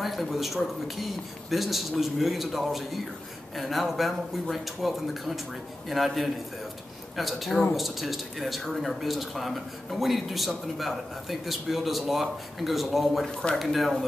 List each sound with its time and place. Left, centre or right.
0.0 s speech: centre
13.3 s speech: centre
13.6 s speech: centre